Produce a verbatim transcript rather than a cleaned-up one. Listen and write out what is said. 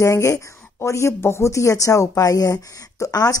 जाएंगे और ये बहुत ही अच्छा उपाय है। तो आज।